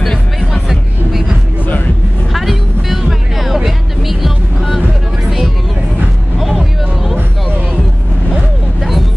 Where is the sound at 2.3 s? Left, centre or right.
Centre.